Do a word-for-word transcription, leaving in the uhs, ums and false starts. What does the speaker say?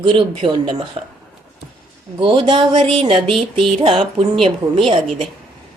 ಗುರುಭ್ಯೋ ನಮಃ. ಗೋದಾವರಿ ನದಿ ತೀರ ಪುಣ್ಯಭೂಮಿಯಾಗಿದೆ.